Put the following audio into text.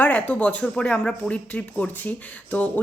আর এত বছর পরে আমরা পুরীর ট্রিপ করছি, তো।